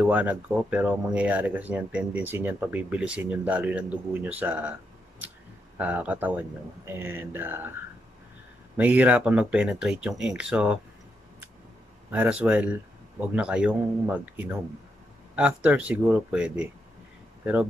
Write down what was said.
Liwanag ko, pero ang mangyayari kasi niyan, tendency niyan, pabibilisin yung daloy ng dugo nyo sa katawan nyo. And mahihirapan mag-penetrate yung ink. So, might as well, wag na kayong mag-inom. After, siguro pwede. Pero